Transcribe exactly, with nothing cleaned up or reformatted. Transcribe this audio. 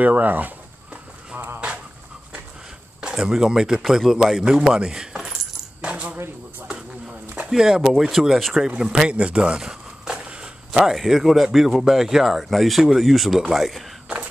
Around. Wow. And we're gonna make this place look like new money. It already look like new money. Yeah, but wait till that scraping and painting is done. All right, here go that beautiful backyard. Now you see what it used to look like.